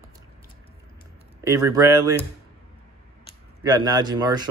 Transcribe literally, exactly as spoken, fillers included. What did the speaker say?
Avery Bradley. We got Naji Marshall.